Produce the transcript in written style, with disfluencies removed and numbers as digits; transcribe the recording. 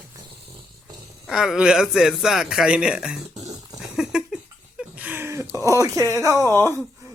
อ่ะเหลือเศษซากใครเนี่ย โอเคครับผม